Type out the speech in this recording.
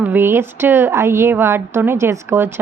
Waste అయ్యే వాటితోనే చేసుకోవచ్చు.